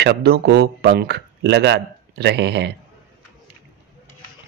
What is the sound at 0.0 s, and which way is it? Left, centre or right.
Speech, right.